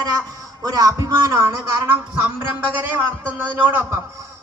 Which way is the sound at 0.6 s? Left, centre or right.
Right.